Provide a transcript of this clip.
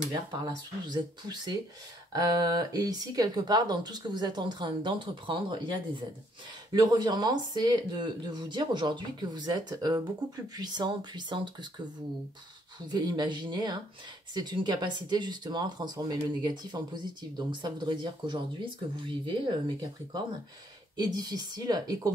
L'univers, par la source, vous êtes poussé. Et ici, quelque part, dans tout ce que vous êtes en train d'entreprendre, il y a des aides. Le revirement, c'est de vous dire aujourd'hui que vous êtes beaucoup plus puissant, puissante que ce que vous pouvez imaginer, hein. C'est une capacité justement à transformer le négatif en positif. Donc ça voudrait dire qu'aujourd'hui, ce que vous vivez, mes Capricornes, est difficile et